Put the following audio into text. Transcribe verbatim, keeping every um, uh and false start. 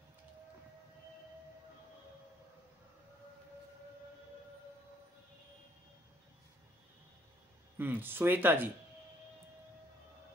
Hmm Shweta ji.